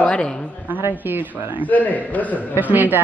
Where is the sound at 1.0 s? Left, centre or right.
Right.